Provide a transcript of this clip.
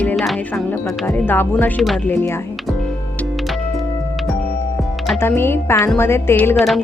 दिलेला आहे चांगल्या प्रकारे, दाबून अशी भरलेली आहे. आता मी पॅनमध्ये तेल गरम.